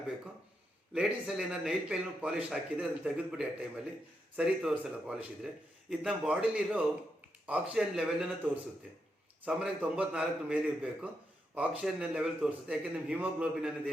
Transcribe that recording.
ಬೇಕು. ಲೇಡೀಸಲ್ಲಿ ಏನಾದ್ರು Nile pale polish ಹಾಕಿದ್ರೆ ಅದನ್ನು ತೆಗೆದ್ಬಿಡಿ. ಆ ಟೈಮಲ್ಲಿ ಸರಿ ತೋರಿಸಲ್ಲ ಪಾಲಿಶ್ ಇದ್ರೆ. ಇದು ನಮ್ಮ ಬಾಡಿಲಿರೋ ಆಕ್ಸಿಜನ್ ಲೆವೆಲನ್ನು ತೋರಿಸುತ್ತೆ. ಸಾಮಾನ್ಯವಾಗಿ 94 ಮೇಲೆ ಇರಬೇಕು. ಆಕ್ಸಿಜನ್ ಲೆವೆಲ್ ತೋರಿಸುತ್ತೆ. ಯಾಕೆಂದ್ರೆ ನಿಮ್ಮ ಹಿಮೋಗ್ಲೋಬಿನ್ ಅನ್ನೋದು.